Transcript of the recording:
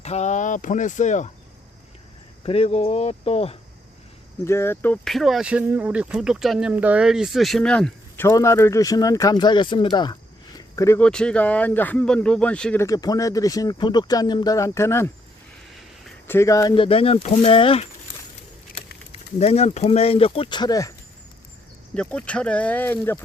다 보냈어요. 그리고 또 이제 또 필요하신 우리 구독자님들 있으시면 전화를 주시면 감사하겠습니다. 그리고 제가 이제 한 번, 두 번씩 이렇게 보내드리신 구독자님들한테는 제가 이제 내년 봄에 이제 꽃철에 이제.